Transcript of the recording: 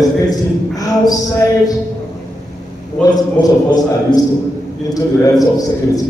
Takes him outside what most of us are used to into the realms of security.